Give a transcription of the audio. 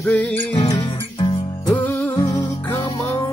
Baby, ooh, come on.